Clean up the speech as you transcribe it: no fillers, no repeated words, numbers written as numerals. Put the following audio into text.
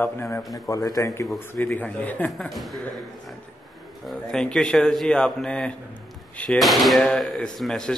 आपने हमें अपने कॉलेज टाइम की बुक्स भी दिखाई हैं। Thank you शरद जी, आपने शेयर किया है इस मैसेज।